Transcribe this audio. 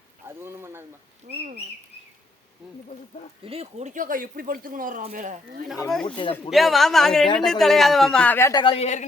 அது ஒண்ணும் பண்ணாதுமா. இது குடிக்காக்கா எப்படி படுத்துக்கணும் வர்றான் மேல. ஏ மாமா, அங்க நின்னு தொலையாத மாமா, வேட்டை கிளம்பி ஏற்கனவே.